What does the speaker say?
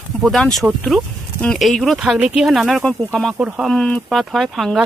প্রধান শত্রু। এইগুলো থাকলে কি হয়, নানা রকম পোকামাকড় উৎপাত হয়, ফাঙ্গাস।